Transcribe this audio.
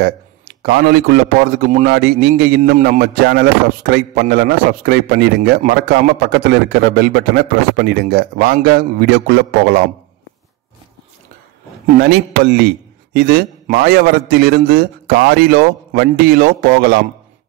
காணொலிக்குள்ள போறதுக்கு முன்னாடி நீங்க இன்னும் நம்ம சேனலை சப்ஸ்கிரைப் பண்ணலைன்னா சப்ஸ்கிரைப் பண்ணிடுங்க. மறக்காம பக்கத்தில் இருக்கிற பெல் பட்டனை பிரஸ் பண்ணிடுங்க. வாங்க வீடியோக்குள்ள போகலாம். நனிப்பள்ளி இது மாயவரத்திலிருந்து காரிலோ வண்டியிலோ போகலாம்.